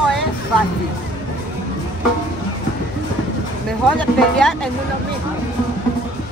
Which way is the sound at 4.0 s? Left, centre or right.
Centre.